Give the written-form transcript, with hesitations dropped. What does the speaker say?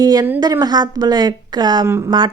ఈ అందరి మహాత్ముల యొక్క మాట.